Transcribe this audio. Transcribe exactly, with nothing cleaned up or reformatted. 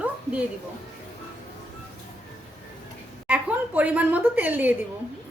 দিয়ে দিব। এখন পরিমাণ মতো তেল দিয়ে দিব।